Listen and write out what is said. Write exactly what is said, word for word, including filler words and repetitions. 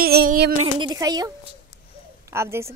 ये मेहंदी दिखाइए, आप देख सकते।